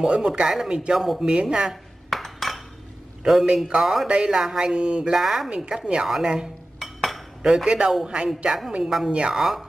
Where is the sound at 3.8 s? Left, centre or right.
Centre.